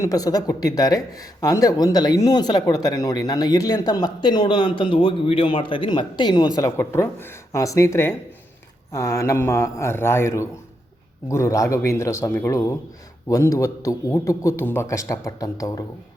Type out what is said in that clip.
ಪ್ರಸಾದ ಕೊಟ್ಟಿದ್ದಾರೆ. ಅಂದರೆ ಒಂದಲ್ಲ, ಇನ್ನೂ ಒಂದು ಸಲ ಕೊಡ್ತಾರೆ ನೋಡಿ. ನಾನು ಇರಲಿ ಅಂತ ಮತ್ತೆ ನೋಡೋಣ ಅಂತಂದು ಹೋಗಿ ವೀಡಿಯೋ ಮಾಡ್ತಾಯಿದ್ದೀನಿ, ಮತ್ತೆ ಇನ್ನೂ ಒಂದು ಸಲ ಕೊಟ್ಟರು. ಸ್ನೇಹಿತರೆ, ನಮ್ಮ ರಾಯರು ಗುರು ರಾಘವೇಂದ್ರ ಸ್ವಾಮಿಗಳು ಒಂದು ಹೊತ್ತು ಊಟಕ್ಕೂ ತುಂಬ ಕಷ್ಟಪಟ್ಟಂಥವ್ರು.